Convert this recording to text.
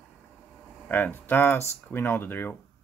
And task, we know the drill.